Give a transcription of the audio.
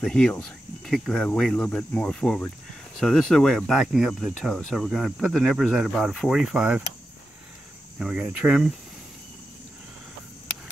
The heels, kick the weight a little bit more forward. So this is a way of backing up the toe. So we're going to put the nippers at about 45, and we're going to trim.